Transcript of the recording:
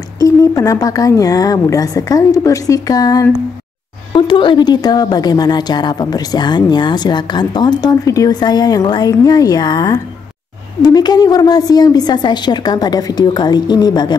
Ini penampakannya mudah sekali dibersihkan. Untuk lebih detail bagaimana cara pembersihannya, silakan tonton video saya yang lainnya ya. Demikian informasi yang bisa saya sharekan pada video kali ini.